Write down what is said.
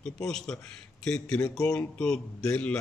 Sottoposta che tiene conto della